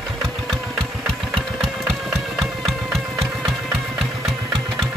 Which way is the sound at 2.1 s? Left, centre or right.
Centre.